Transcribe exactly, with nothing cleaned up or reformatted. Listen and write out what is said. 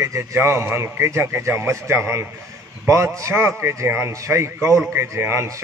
KJ जाम हन, केजा केजा मस्तियां हन, बादशाह केजे हन, शाही कौल केजे हन।